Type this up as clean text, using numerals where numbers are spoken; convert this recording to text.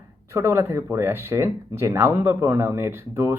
ছোটবেলা থেকে পড়ে আসছেন যে নাউন বা প্রোনাউনের দোষ।